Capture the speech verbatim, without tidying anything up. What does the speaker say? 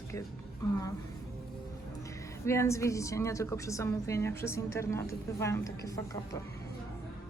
Takie, no. Więc widzicie, nie tylko przy zamówieniach przez internet bywają takie fuck-upy.